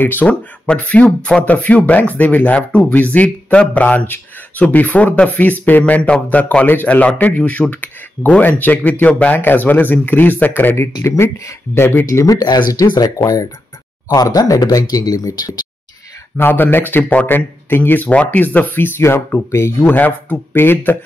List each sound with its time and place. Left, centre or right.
0.0 s speech: left
12.3 s speech: left
13.2 s speech: left
16.3 s speech: left